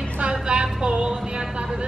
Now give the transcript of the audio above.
Inside of that pole on the outside of this.